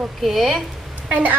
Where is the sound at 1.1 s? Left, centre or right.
Right.